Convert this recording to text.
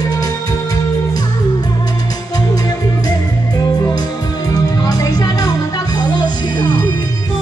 好，等一下，让我们到烤肉区哈。